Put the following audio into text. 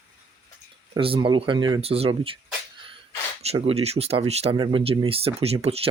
Też z maluchem nie wiem, co zrobić. Muszę go gdzieś ustawić tam, jak będzie miejsce później pod ścianą.